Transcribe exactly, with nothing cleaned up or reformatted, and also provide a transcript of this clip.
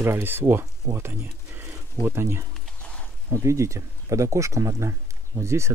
О, вот они. Вот они. Вот видите, под окошком одна. Вот здесь.